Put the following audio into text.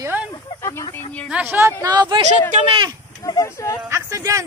Yun. Yung 10 years. Na-shoot, na-overshoot kami. Accident.